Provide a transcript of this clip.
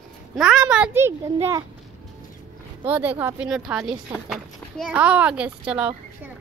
ना माजी गंदा है। वो देखो आप ने उठा लिया साइकिल। आओ आगे से चलाओ।